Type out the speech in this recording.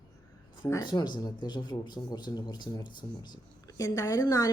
Fruits മേടിച്ചിട്ടുണ്ട്, അത്യാവശ്യം ഫ്രൂട്ട്സും കുറച്ച് കുറച്ച് നട്ട്സും മേടിച്ചു. എന്തായാലും 4.